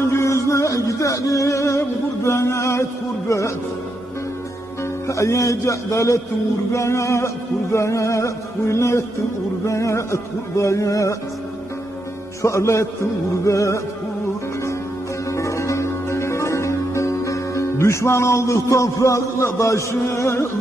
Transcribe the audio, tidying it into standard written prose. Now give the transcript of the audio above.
Yüzüne gidelim gurbet gurbet. Hey cedel ettim gurbet gurbet, kuyun ettim gurbet gurbet, şöyle ettim gurbet gurbet. Düşman olduk toprakla taşı.